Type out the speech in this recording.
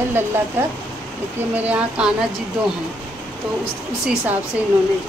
लल्ला का। देखिए मेरे यहाँ कान्हा जी दो हैं, तो उसी हिसाब से इन्होंने।